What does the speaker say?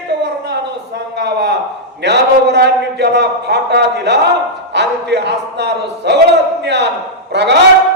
वर्णानं सांगावा. ज्ञानोबरायांनी त्याला फाटा दिला आणि ते असणार सगळं ज्ञान प्रगाढ.